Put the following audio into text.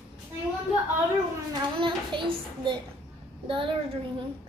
I want the other one. I want to taste the other drink.